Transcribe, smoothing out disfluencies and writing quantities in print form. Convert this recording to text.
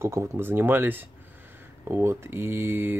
Сколько вот мы занимались. Вот, и